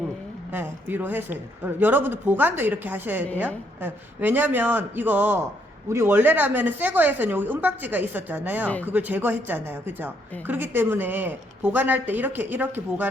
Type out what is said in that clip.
네, 위로 해서 여러분들 보관도 이렇게 하셔야 돼요. 네, 왜냐면 이거 우리 원래라면 새 거에서는 여기 은박지가 있었잖아요. 네. 그걸 제거했잖아요. 그죠? 네. 그렇기 때문에 보관할 때 이렇게 이렇게 보관.